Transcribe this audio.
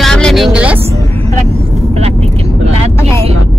Hablen inglés. Practiquen. Platiquen.